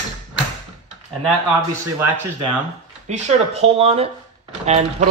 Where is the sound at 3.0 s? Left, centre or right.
Right.